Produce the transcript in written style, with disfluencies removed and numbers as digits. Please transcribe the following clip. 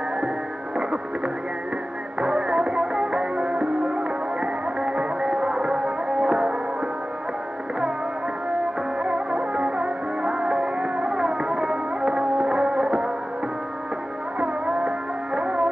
(no speech)